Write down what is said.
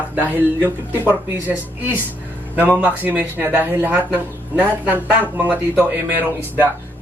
Dahil yung 54 pieces is na ma-maximize niya dahil lahat ng tank, mga tito, eh merong isda.